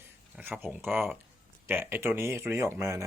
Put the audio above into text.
นะครับผมก็แกะไอ้ตัวนี้ออกมานะ